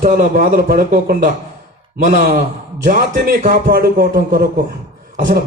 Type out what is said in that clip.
కష్టాల బాధలు పడుకోకుండా మన జాతిని కాపాడుకోవటం కొరకు అసలు.